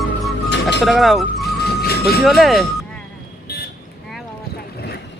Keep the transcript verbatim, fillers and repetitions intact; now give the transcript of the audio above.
একশো টাকা দাও। খুশি হলে? হ্যাঁ হ্যাঁ বাবা, তাই।